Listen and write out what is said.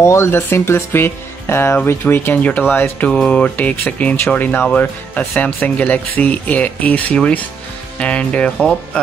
All the simplest way which we can utilize to take screenshot in our Samsung Galaxy A series, and hope.